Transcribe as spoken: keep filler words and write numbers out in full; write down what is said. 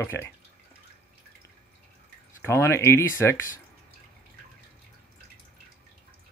Okay. It's calling it eighty-six.